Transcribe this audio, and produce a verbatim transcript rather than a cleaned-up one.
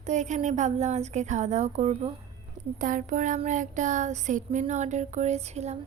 তো এখানে ভাবলাম আজকে খাওয়া দাওয়া করব। তারপর আমরা একটা set menu order করেছিলাম।